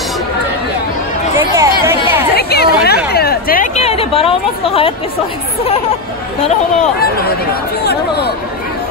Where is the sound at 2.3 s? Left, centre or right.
Left.